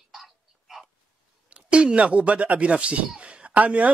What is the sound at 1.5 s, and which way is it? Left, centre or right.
A man's voice, right.